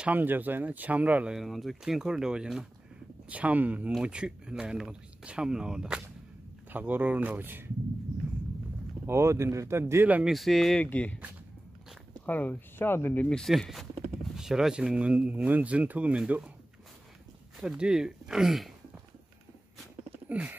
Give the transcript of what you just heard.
འཆམ་རྒྱབ་ས་ཡིན་ན་འཆམ་ར་ལབ་ཡོད། ང་ཚོ་དཀྱིལ་འཁོར་འདྲ་བོ་བྱས་ན་འཆམ་མུ་ཁྱུད་ལབ་ཡ་འདྲ་བོ། འཆམ་ལབ་པ་དང་མཐའ་སྐོར་འདྲ་བོ་བྱས། འོ་དེ་འདྲ་ད་འདི་ལ་དམིགས་བསལ་གྱི་ཁ་ར་ཤག་དེ་འདྲ་དམིགས་བསལ་ཞེ་དྲག་བྱས་ནས་ངོས་འཛིན་ཐུབ་ཀྱི་མི་འདུག་ད་འདི།